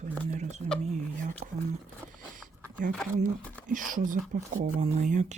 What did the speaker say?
Не розумію, як воно і що запаковано, як.